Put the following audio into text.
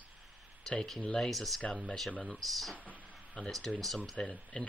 taking laser scan measurements, and it's doing something